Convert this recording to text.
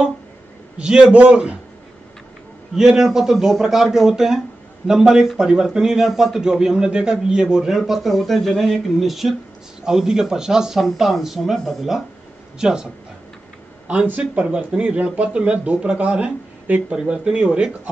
ये ऋण पत्र दो प्रकार के होते हैं। नंबर एक परिवर्तनीय ऋण पत्र, जो अभी हमने देखा कि ये वो ऋण पत्र होते हैं जिन्हें एक निश्चित अवधि के पश्चात समता अंशों में बदला जा सकता है। आंशिक परिवर्तनीय ऋण पत्र में दो प्रकार हैं, एक परिवर्तनीय और एक।